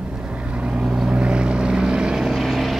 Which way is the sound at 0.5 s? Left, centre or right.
Right.